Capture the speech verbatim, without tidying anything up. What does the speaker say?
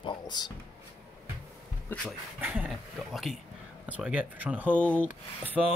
Balls. Literally. Got lucky. That's what I get for trying to hold a phone.